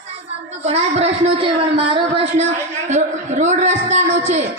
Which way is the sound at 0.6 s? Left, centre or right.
Right.